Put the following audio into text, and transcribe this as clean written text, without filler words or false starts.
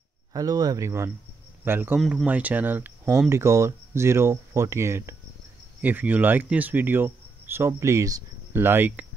Hello everyone, welcome to my channel Home Decor 048. If you like this video, so please like,